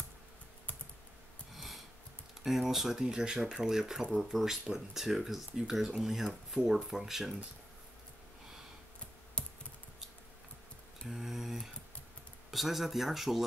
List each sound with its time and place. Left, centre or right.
1.5 s a sound: centre
2.4 s speech: centre
9.4 s computer keyboard: left
11.1 s mantra: centre
12.4 s speech: centre